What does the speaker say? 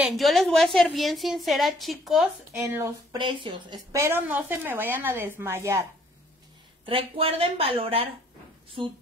Yo les voy a ser bien sincera, chicos, en los precios. Espero no se me vayan a desmayar. Recuerden valorar su